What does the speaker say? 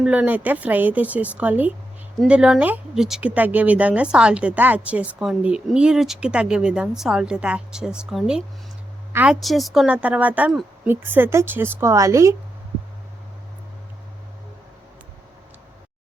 లోనైతే fry అయితే చేసుకోవాలి. ఇందులోనే రుచికి తగ్గే విధంగా సాల్ట్ అయితే యాడ్ చేసుకోండి. మీ రుచికి తగ్గే విధంగా సాల్ట్ అయితే యాడ్ చేసుకోండి. యాడ్ చేసుకున్న తర్వాత మిక్స్ అయితే చేసుకోవాలి.